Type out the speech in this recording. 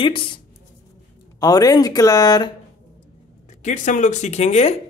Kids, orange colour. Kids हम लोग सीखेंगे।